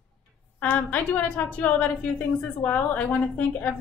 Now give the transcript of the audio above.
I do want to talk to you all about a few things as well. I want to thank